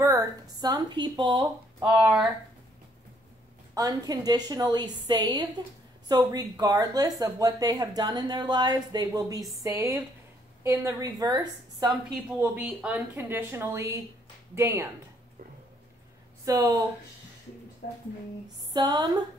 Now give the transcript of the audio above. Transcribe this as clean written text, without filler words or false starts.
Birth, some people are unconditionally saved. So regardless of what they have done in their lives, they will be saved. In the reverse, some people will be unconditionally damned. So Shoot, that's me. Some